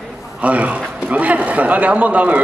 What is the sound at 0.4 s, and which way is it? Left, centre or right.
A man's voice, right.